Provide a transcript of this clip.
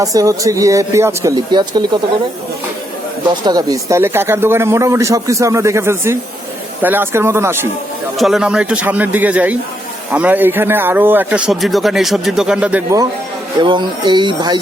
আছে হচ্ছে গিয়ে পেঁয়াজকালি। পেঁয়াজকালি কত করে? 10 টাকা পিস। তাহলে কাকার দোকানে মোটামুটি সবকিছু আমরা দেখে ফেলছি। তাহলে আজকের মতন আসি, চলেন আমরা একটু সামনের দিকে যাই। আমরা এখানে আরো একটা সবজির দোকান, এই সবজির দোকানটা দেখব এবং এই ভাই।